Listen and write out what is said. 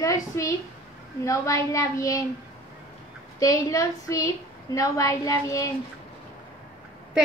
Taylor Swift no baila bien. Taylor Swift no baila bien.